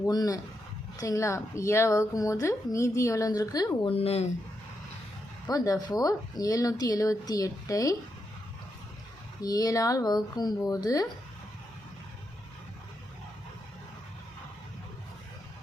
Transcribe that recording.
1. சரிங்களா? 7 வகுக்கும் போது மீதி எவ்வளோ வந்திருக்கு? 1. இப்போ தர்ஃபோர் 778ஐ 7ஆல் வகுக்கும்போது.